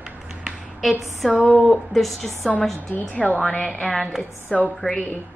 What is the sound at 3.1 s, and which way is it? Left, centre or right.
Speech, centre.